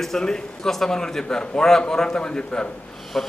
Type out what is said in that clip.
తీసుకొస్తామని కూడా చెప్పారు, పోరాడతామని చెప్పారు. కొత్త.